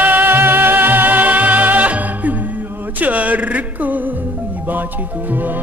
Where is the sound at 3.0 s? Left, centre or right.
Right.